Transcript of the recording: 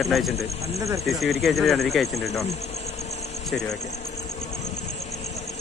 അയച്ചിട്ടുണ്ട്, തൃശ്ശൂരിക്ക് അയച്ചിട്ടുണ്ട്, രണ്ടരയ്ക്ക് അയച്ചിട്ടുണ്ട് കേട്ടോ. ശരി, ഓക്കെ.